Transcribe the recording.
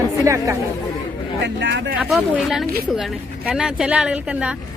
മനസ്സിലാക്കാൻ. അപ്പൊ പൂഴിയിലാണെങ്കിൽ സുഖമാണ്. കാരണം ചില ആളുകൾക്ക് എന്താ